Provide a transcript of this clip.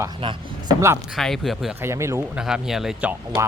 นะสำหรับใครเผื่อใครยังไม่รู้นะครับเฮียเลยเจาะวา